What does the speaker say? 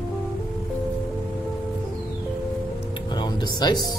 Around this size.